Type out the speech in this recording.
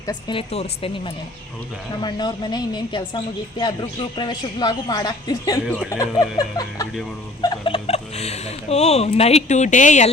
ಮೇಲೆ ತೋರಿಸ್ತೇನೆ ನಿಮ್ಮ ಮನೆ. ಹೌದಾ? ನಮ್ಮ ಅಣ್ಣವ್ರ ಮನೆ. ಇನ್ನೇನು ಕೆಲಸ ಮುಗೀತೆ, ಅದ್ರ ಗೃಹ ಪ್ರವೇಶ ವ್ಲಾಗು ಮಾಡಾಕ್ತೀನಿ. ಒಳ್ಳೆ ವಿಡಿಯೋ ಮಾಡ್ಬೇಕು ಅಲ್ಲಂತೂ ಎಲ್ಲ. ಓ, ನೈಟು ಡೇ.